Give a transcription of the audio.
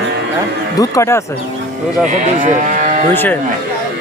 দুধ কয়টা আছে? দুধ আছে 200। 200।